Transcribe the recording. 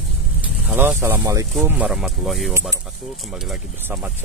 Halo, assalamualaikum warahmatullahi wabarakatuh. Kembali lagi bersama